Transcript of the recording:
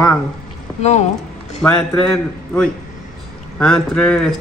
No. Vaya, tres. Uy. Ah, tres.